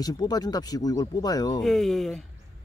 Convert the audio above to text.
대신 뽑아준답시고 이걸 뽑아요. 예, 예, 예.